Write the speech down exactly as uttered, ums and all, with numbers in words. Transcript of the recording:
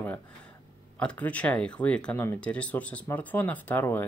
Отключая их, вы экономите ресурсы смартфона. Второе.